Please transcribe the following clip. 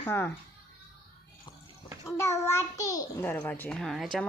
हां. दरवाजे. दरवाजे. हां, ह्याच्यामध्ये.